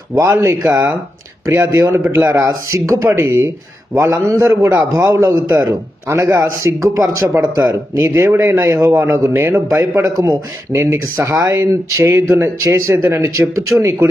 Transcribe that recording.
వాళ్ళు ఇక ప్రియా దేవుని బిడ్డలారా సిగ్గుపడి వాళ్ళందరూ కూడా అభావులవుతారు, అనగా సిగ్గుపరచబడతారు. నీ దేవుడైన యెహోవానగు నేను భయపడకుము, నేను నీకు సహాయం చేసేదనని చెప్పుచు నీ కుడి